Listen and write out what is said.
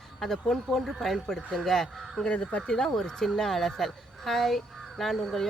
அதை பொன் போன்று பயன்படுத்துங்கிறத பற்றி தான் ஒரு சின்ன அலசல். ஹாய், நான் உங்கள்.